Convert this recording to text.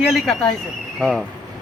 কাটা হয়েছে। হ্যাঁ।